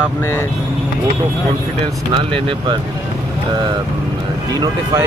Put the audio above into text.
आपने vote of confidence ना लेने पर डीनोटिफाई।